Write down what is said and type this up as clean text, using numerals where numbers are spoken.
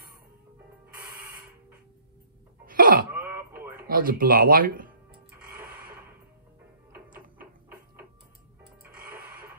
Huh. That's a blowout.